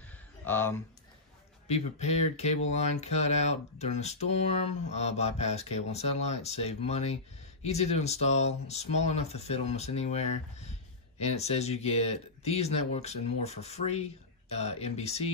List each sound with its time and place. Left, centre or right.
0.5 s speech: centre
1.7 s speech: left